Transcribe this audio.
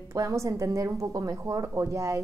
Podamos entender un poco mejor o ya.